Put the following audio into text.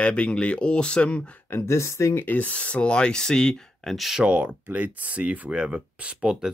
Dabbingly awesome. And this thing is slicey and sharp. Let's see if we have a spot that